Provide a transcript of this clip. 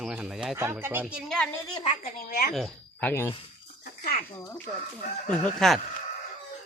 ตั้งไว้หันละยายตั้งไว้ก่อน กินย้อนนี่รีพักกันนี่แหม่ เออพักยัง ผักขาดหนูเกิด ไม่พักขาด